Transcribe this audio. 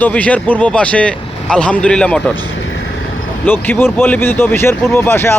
অফিসের পূর্ব পাশে আলহামদুলিল্লাহ মোটরস। লক্ষ্মীপুর পল্লী বিদ্যুৎ অফিসের পূর্ব পাশে।